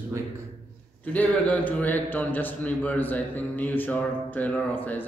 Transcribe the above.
Week. Today we are going to react on Justin Bieber's, I think, new short trailer of his.